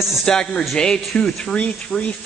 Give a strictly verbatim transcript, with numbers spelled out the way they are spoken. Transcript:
This is stock number J two three three.